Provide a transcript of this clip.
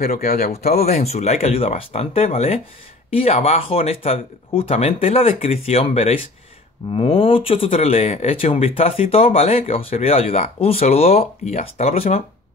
Espero que os haya gustado, dejen su like, ayuda bastante, ¿vale? Y abajo, en esta, justamente en la descripción, veréis muchos tutoriales. Echen un vistacito, ¿vale? Que os servirá de ayuda. Un saludo y hasta la próxima.